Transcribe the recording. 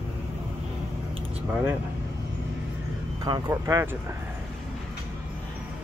That's about it. Concord Pageant.